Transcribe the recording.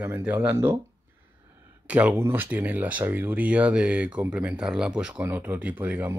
Hablando, que algunos tienen la sabiduría de complementarla pues con otro tipo, digamos,